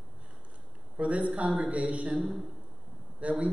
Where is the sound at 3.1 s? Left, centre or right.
Right.